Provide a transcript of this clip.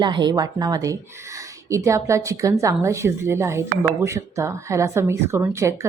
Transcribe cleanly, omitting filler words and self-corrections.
आहे वाटणामध्ये. इथे आपला चिकन चांगलं शिजलेलं आहे, तुम्ही बघू शकता. ह्याला असं मिक्स करून चेक.